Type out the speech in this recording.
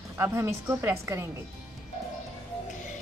अब हम इसको प्रेस करेंगे।